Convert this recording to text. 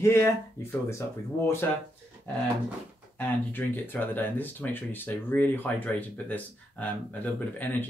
Here, you fill this up with water and you drink it throughout the day. And this is to make sure you stay really hydrated, but there's a little bit of energy.